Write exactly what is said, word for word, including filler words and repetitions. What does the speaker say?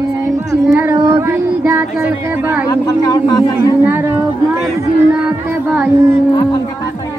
छिनरो विंध्याचल के बहिनी, छिनरो अर्जुन के बहिनी।